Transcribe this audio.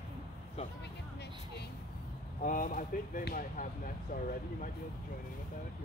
So, We get the next game. I think they might have next already. You might be able to join in with them if you.